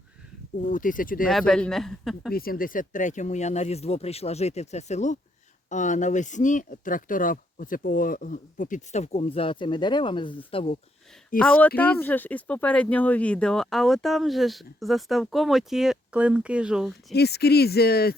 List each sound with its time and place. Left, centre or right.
0.6 s speech: left
1.3 s speech: centre
2.3 s speech: left
11.3 s speech: centre
17.2 s speech: left